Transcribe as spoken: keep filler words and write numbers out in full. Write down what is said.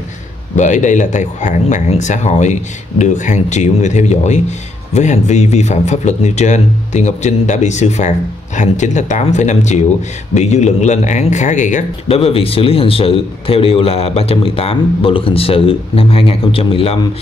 Bởi đây là tài khoản mạng xã hội được hàng triệu người theo dõi. Với hành vi vi phạm pháp luật nêu trên thì Ngọc Trinh đã bị xử phạt hành chính là tám phẩy năm triệu, bị dư luận lên án khá gay gắt. Đối với việc xử lý hình sự theo điều là ba trăm mười tám Bộ luật hình sự năm hai nghìn không trăm mười lăm.